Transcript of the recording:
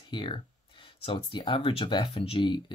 here. So it's the average of f and g.